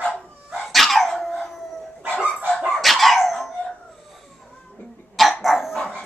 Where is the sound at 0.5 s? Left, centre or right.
Centre.